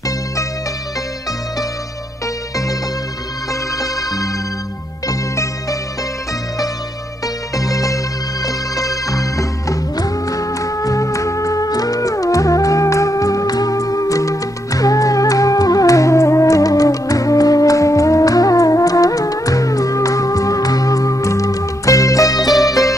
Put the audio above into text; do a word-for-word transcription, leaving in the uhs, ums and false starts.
(no speech)